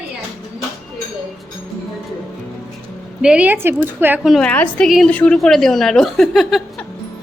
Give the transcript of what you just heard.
দেরি আছে পুচকু এখনো, আজ থেকে কিন্তু শুরু করে দেও না আরো।